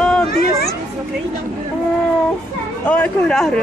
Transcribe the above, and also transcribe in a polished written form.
Oh, die is... Oh, ik wil graag.